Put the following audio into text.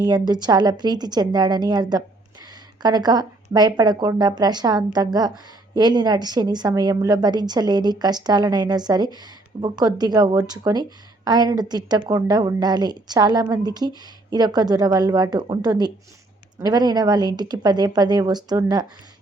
యందు చాలా ప్రీతి చెందాడని అర్థం. కనుక భయపడకుండా ప్రశాంతంగా ఏలినాటి శని సమయంలో భరించలేని కష్టాలనైనా సరే కొద్దిగా ఓర్చుకొని ఆయనను తిట్టకుండా ఉండాలి. చాలామందికి ఇదొక దురలవాటు ఉంటుంది. ఎవరైనా వాళ్ళ ఇంటికి పదే పదే వస్తున్న.